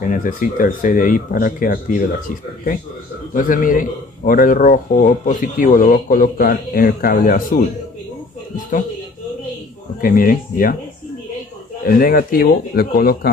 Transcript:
Que necesita el CDI para que active la chispa, ¿ok? Entonces miren, ahora el rojo positivo lo voy a colocar en el cable azul. ¿Listo? Ok, miren, ya. El negativo le colocamos.